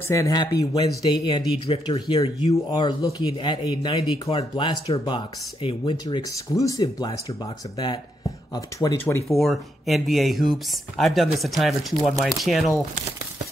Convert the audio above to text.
And happy Wednesday, Andy Drifter here. You are looking at a 90-card blaster box, a winter exclusive blaster box of that, of 2024 NBA Hoops. I've done this a time or two on my channel.